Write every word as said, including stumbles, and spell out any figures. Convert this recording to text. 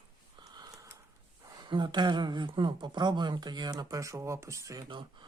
На те, ну, попробуємо, тоді я напишу в описі до.